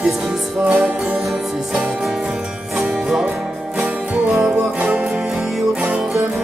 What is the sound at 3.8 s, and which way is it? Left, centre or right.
Music, right.